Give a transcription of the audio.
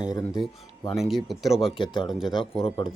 இருந்து வணங்கி புத்திர பாக்கியத்தை அடைஞ்சதாக கூறப்படுது.